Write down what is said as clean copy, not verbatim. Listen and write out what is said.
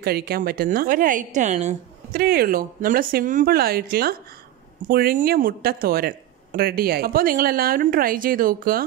കഴിക്കാൻ പറ്റുന്ന ഒരു ഐറ്റമാണ്. ഇത്രയേ ഉള്ളൂ, നമ്മൾ സിമ്പിളായിട്ടുള്ള പുഴുങ്ങിയ മുട്ടത്തോരൻ റെഡിയായി. അപ്പോൾ നിങ്ങളെല്ലാവരും ട്രൈ ചെയ്ത് നോക്കുക.